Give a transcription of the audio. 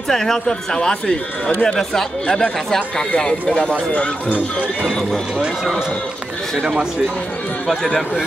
Health officer wɔ ase, ɔne ɛbɛsa ɛbɛkasa kakra. Meda mo ase. Yɛda mo ase. But yɛda.